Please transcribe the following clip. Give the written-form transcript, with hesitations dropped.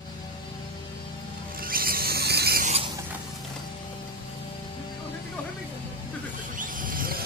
Hit me, don't hit me, don't hit me.